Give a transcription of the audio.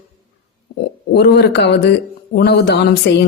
ஒருவருக்காவது உணவு தானம் செய்யுங்கள்.